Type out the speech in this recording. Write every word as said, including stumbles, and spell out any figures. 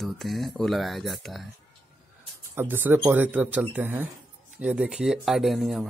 होते हैं वो लगाया जाता है। अब दूसरे पौधे की तरफ चलते हैं। ये देखिए एडेनियम।